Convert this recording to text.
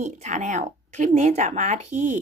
Channel คลิปนี้จะมาที่